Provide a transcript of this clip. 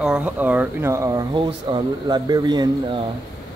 Our host, our Liberian.